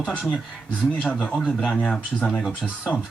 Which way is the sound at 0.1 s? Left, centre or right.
Left.